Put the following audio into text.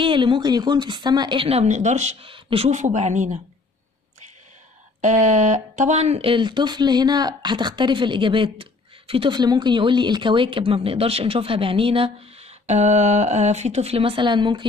إيه اللي ممكن يكون في السماء إحنا ما بنقدرش نشوفه بعينينا؟ طبعا الطفل هنا هتختلف الإجابات. في طفل ممكن يقول لي الكواكب ما بنقدرش نشوفها بعينينا. في طفل مثلا ممكن.